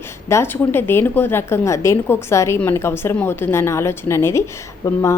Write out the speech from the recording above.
దాచుకుంటే దేనికో రకంగా దేనికో ఒకసారి మనకు అవసరం అవుతుందన్న ఆలోచన అనేది.